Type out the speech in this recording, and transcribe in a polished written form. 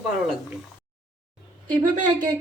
ভালো লাগবে। এইভাবে একে।